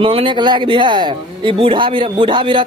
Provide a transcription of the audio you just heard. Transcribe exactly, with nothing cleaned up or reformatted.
मांगने के लायक भी है। ये बूढ़ा भी बूढ़ा भी।